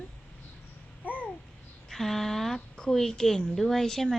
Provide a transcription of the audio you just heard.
ครับ คุยเก่งด้วยใช่ไหม